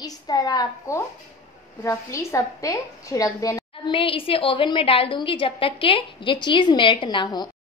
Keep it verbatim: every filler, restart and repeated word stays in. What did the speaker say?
इस तरह आपको रफली सब पे छिड़क देना। अब मैं इसे ओवन में डाल दूंगी जब तक कि ये चीज़ मेल्ट ना हो।